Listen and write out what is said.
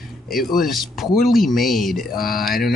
It was poorly made. I don't